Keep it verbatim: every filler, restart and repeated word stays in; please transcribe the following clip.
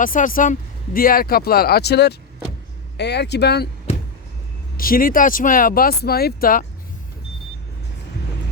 Basarsam diğer kapılar açılır. Eğer ki ben kilit açmaya basmayıp da